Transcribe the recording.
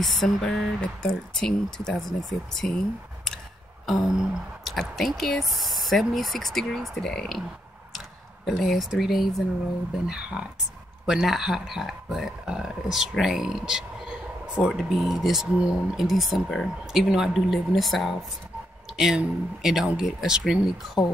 December the 13th, 2015. I think it's 76 degrees today. The last 3 days in a row been hot. But not hot, hot, but it's strange for it to be this warm in December. Even though I do live in the South and it don't get extremely cold.